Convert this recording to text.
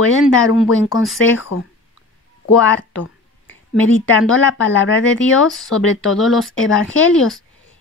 Pueden dar un buen consejo. Cuarto, meditando la palabra de Dios, sobre todo los evangelios.